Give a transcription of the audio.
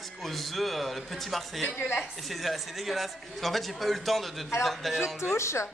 Aux œufs, le petit Marseillais. Dégueulasse. Et c'est dégueulasse. Parce qu'en fait, j'ai pas eu le temps d'aller Alors, je touche.